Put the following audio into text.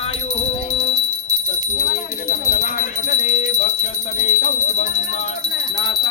आयुः. कस्तुरी तिलकं ललाटपटले वक्षस्थले कौस्तुभं. नासा.